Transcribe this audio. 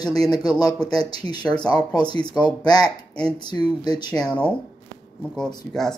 And the good luck with that t-shirt. So all proceeds go back into the channel. I'm gonna go up so you guys